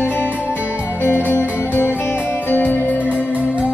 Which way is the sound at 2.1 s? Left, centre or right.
Left.